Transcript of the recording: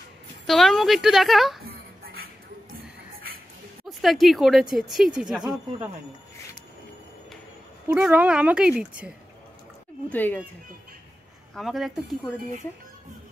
তোমার মুখ একটু দেখাও, অবস্থা কি করেছে, ছি ছি ছি ছি। পুরো রং আমাকেই দিচ্ছে, ভূত হয়ে গেছে এখন। আমাকে দেখতে কি করে দিয়েছে।